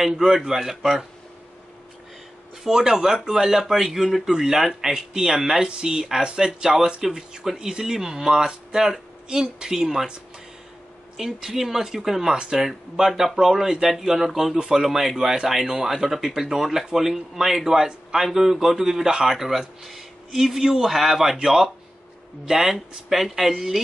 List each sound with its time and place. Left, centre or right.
0.5 s speech: centre
2.6 s speech: centre
11.1 s speech: centre